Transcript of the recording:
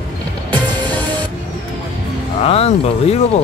Unbelievable.